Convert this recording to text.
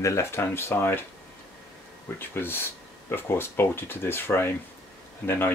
The left hand side, which was of course bolted to this frame, and then I